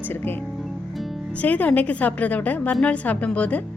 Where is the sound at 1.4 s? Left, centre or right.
Left.